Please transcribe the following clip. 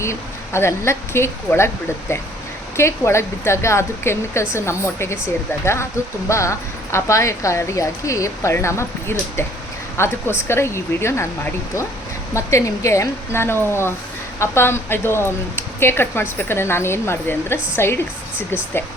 ಅದೆಲ್ಲ ಕೇಕ್ ಒಳಗೆ ಬಿಡುತ್ತೆ. ಕೇಕ್ ಒಳಗೆ ಬಿದ್ದಾಗ ಅದು ಕೆಮಿಕಲ್ಸು ನಮ್ಮ ಹೊಟ್ಟೆಗೆ ಸೇರಿದಾಗ ಅದು ತುಂಬ ಅಪಾಯಕಾರಿಯಾಗಿ ಪರಿಣಾಮ ಬೀರುತ್ತೆ. ಅದಕ್ಕೋಸ್ಕರ ಈ ವಿಡಿಯೋ ನಾನು ಮಾಡಿದ್ದು. ಮತ್ತು ನಿಮಗೆ ನಾನು ಅಪ್ಪ ಇದು ಕೇಕ್ ಕಟ್ ಮಾಡಿಸ್ಬೇಕಾದ್ರೆ ನಾನು ಏನು ಮಾಡಿದೆ ಅಂದರೆ ಸೈಡಿಗೆ ಸಿಗಿಸ್ದೆ.